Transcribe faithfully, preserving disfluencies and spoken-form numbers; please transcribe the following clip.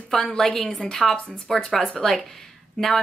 fun leggings and tops and sports bras, but like now I'm